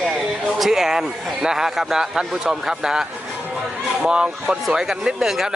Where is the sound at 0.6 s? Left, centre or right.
Centre.